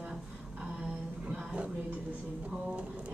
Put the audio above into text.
I read the simple.